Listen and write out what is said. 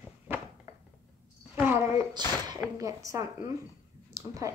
I had to reach and get something and put.